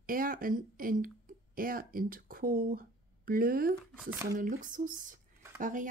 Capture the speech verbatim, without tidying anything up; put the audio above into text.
R and, R and Co Bleu. Das ist so eine Luxus-Variante.